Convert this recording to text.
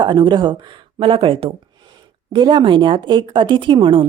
अनुग्रह मला कळतो. गेल्या महिन्यात एक अतिथी म्हणून.